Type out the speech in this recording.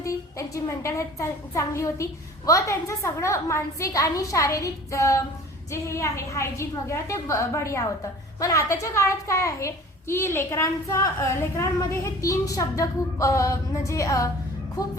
त्यांची mental health चांगली होती व त्यांचं सगळं मानसिक आणि शारीरिक जे हे आहे हायजीन वगैरे ते बढिया होतं. पण आताच्या काळात काय आहे की लेकरांमध्ये हे तीन शब्द खूप म्हणजे खूप.